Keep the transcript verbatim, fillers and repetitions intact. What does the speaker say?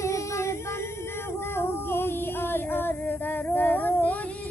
बंद होगी और।